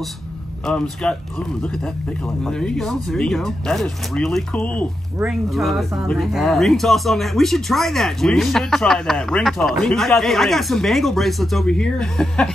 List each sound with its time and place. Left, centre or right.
0.7 s speech: centre
2.4 s speech: centre